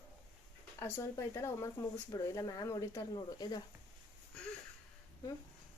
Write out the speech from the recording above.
ಅದು ಸ್ವಲ್ಪ ಐತಲ್ಲ, ಹೋಮ್ವರ್ಕ್ ಮುಗಿಸ್ಬಿಡು, ಇಲ್ಲ ಮ್ಯಾಮ್ ಹೊಡಿತಾರೆ ನೋಡು. ಎದ. ಹ್ಞೂ.